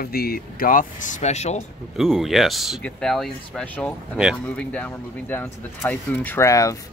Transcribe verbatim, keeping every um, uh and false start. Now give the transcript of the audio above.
The Goth special. Ooh, yes. The Gothalion special. And Yeah. then we're moving down, we're moving down to the Typhoon Trav.